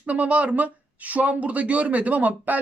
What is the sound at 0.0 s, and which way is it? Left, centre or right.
A man's voice, right.